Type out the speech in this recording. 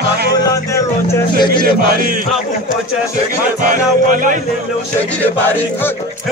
Hollandais Roger, Sheki de Paris. Abu Koche, Martina Wala Ilele, Sheki de Paris.